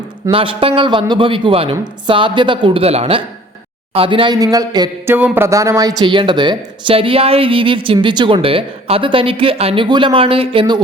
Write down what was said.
നഷ്ടങ്ങൾ വന്നുഭവിക്കുവാനും സാധ്യത കൂടുതലാണ്. അതിനായി നിങ്ങൾ ഏറ്റവും പ്രധാനമായി ചെയ്യേണ്ടത് ശരിയായ രീതിയിൽ ചിന്തിച്ചുകൊണ്ട് അത് തനിക്ക് അനുകൂലമാണ് എന്ന്.